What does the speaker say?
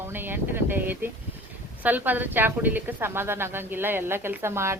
7:45 ಗಂಟೆ ಆಗೈತಿ. ಸ್ವಲ್ಪ ಆದ್ರೂ ಚಾ ಕುಡಿಲಿಕ್ಕೆ ಸಮಾಧಾನ ಆಗಂಗಿಲ್ಲ. ಎಲ್ಲ ಕೆಲಸ ಮಾಡಿ.